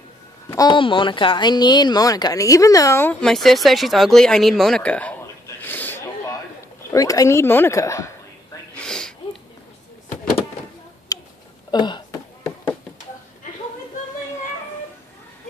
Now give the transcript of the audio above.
Oh, Monica. I need Monica. And even though my sis said she's ugly, I need Monica. Like, I need Monica. Ugh.